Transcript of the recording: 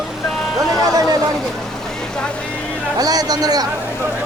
లోనికి. అలాగే తొందరగా.